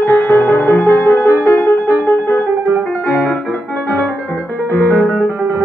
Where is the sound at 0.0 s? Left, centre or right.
Left.